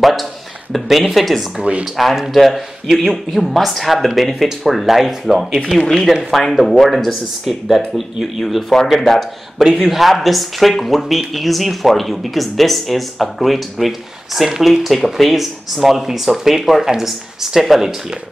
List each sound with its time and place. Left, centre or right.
0.0 s speech: centre
1.6 s speech: right
2.3 s speech: centre
7.4 s a man's voice: centre